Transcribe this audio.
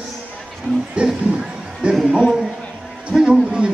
Nummer 13, Devin Moller. 203.